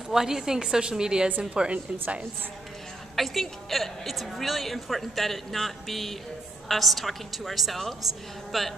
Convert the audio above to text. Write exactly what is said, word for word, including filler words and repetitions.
Why do you think social media is important in science? I think uh, it's really important that it not be us talking to ourselves, but